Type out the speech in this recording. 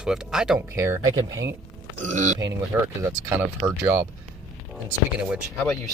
Swift. I don't care. I can paint. Painting with her because that's kind of her job. And speaking of which, how about you?